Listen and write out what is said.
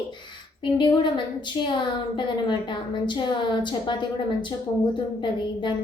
పిండి కూడా మంచిగా ఉంటుంది అన్నమాట. మంచిగా చపాతీ కూడా మంచిగా పొంగుతుంటుంది. దాని.